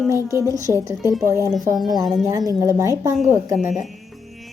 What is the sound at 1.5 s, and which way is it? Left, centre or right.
Speech, centre.